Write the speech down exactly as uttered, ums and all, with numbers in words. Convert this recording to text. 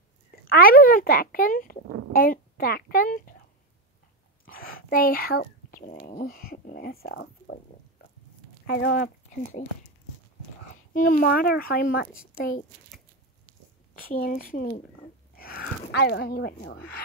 I was in second. In second, they helped me myself. I don't know if you can see. No matter how much they changed me, I don't even know.